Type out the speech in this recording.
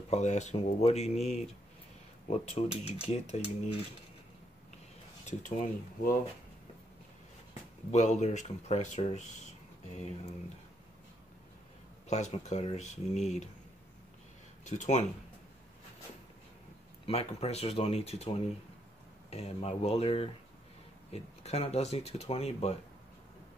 Probably asking, well, what do you need? What tool did you get that you need 220? Well, welders, compressors, and plasma cutters, you need 220. My compressors don't need 220, and my welder, it kind of does need 220, but